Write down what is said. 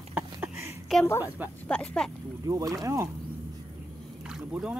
Ikan apa? Sepat, sepat. Sepat, sepat. Tu dia banyaknya. Kena bodong.